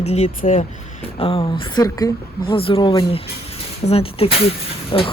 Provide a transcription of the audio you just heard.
Це сирки глазуровані. Знаєте, такі.